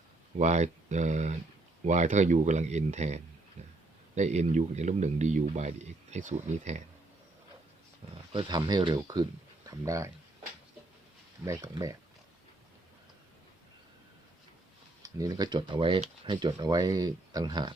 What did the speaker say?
Y เท่ากับ u กำลัง n แทน ได้ n u กำลัง n ลบ1 du by dx ให้สูตรนี้แทน ก็ทำให้เร็วขึ้นทำได้ ได้สองแบบ นี้ก็จดเอาไว้ให้จดเอาไว้ต่างหาก